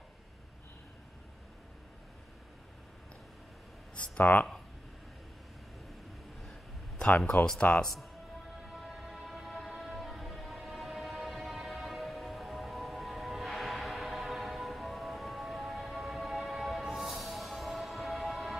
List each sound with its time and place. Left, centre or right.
3.9 s a sound: centre
4.2 s speech: left
7.0 s speech: centre
7.8 s speech: centre
8.6 s music: centre